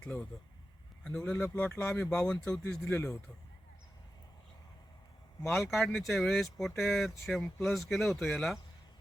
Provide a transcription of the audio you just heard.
घेतलं होतं आणि उरलेल्या प्लॉटला आम्ही 5234 दिलेलं होतं. माल काढण्याच्या वेळेस पोटॅशियम प्लस केलं होतं याला.